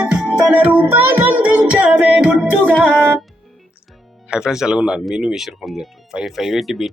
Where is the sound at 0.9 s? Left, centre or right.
Right.